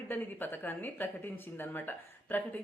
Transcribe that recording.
నిధి పథకాన్ని ప్రకటించిందనమాట.